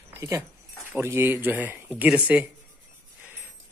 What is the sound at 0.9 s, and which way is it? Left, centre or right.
Speech, right.